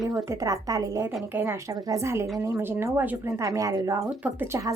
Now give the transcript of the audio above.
होते, तर आत्ता आलेले आहेत आणि काही नाश्ता वगैरे झालेला नाही. म्हणजे 9 वाजेपर्यंत आम्ही आलेलो आहोत. फक्त चहा.